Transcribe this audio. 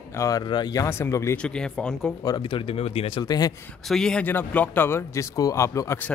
और यहाँ से हम लोग ले चुके हैं फ़ोन को और अभी थोड़ी देर में मदीना चलते हैं। सो ये है जनाब क्लॉक टावर, जिसको आप लोग अक्सर।